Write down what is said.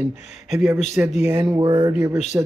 And have you ever said the N-word? You ever said